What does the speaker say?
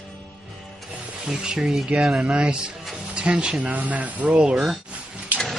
Make sure you get a nice tension on that roller.